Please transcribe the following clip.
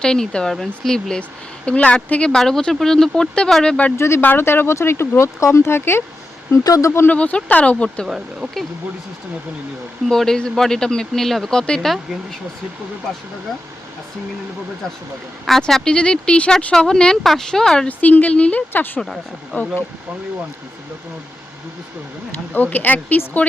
নিতে পারবেন স্লিভলেস। এগুলো 8 থেকে 12 বছর পর্যন্ত পড়তে পারবে, বাট যদি 12-13 বছর একটু গ্রোথ কম থাকে, 14-15 বছর, তারাও পড়তে পারবে। ওকে। বডি সিস্টেম মেপে নিলেই হবে। বডিটা মেপে নিলে হবে। কত এটা? গেঞ্জি সহ সেট পড়বে 500 টাকা, আর সিঙ্গেল নিলে পড়বে 400 টাকা। আচ্ছা, আপনি যদি টি শার্ট সহ নেন 500, আর সিঙ্গেল নিলে 400 টাকা। ওকে। Only one piece, এগুলো কোনো দু পিস করে হবে না। ওকে, এক পিস করে।